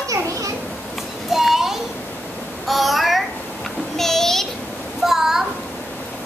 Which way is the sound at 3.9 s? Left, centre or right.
Centre.